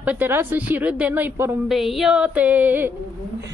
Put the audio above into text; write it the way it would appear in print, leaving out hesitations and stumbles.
Pe terasă și râd de noi, porumbei. Iote!